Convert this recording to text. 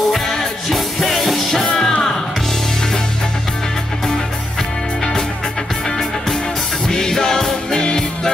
Education. We don't need the